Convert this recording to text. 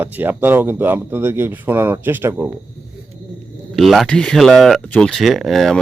আপনারাও কিন্তু আপনাদেরকে একটু শোনানোর চেষ্টা করব। লাঠি খেলা চলছে।